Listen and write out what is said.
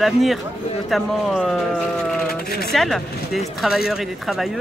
L'avenir, notamment social, des travailleurs et des travailleuses.